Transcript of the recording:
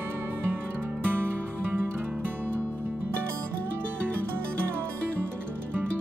(no speech)